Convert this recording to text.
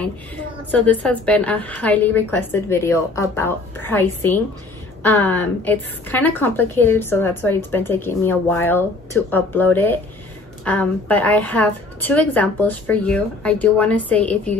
So this has been a highly requested video about pricing. It's kind of complicated, so that's why it's been taking me a while to upload it. But I have two examples for you. I do want to say if you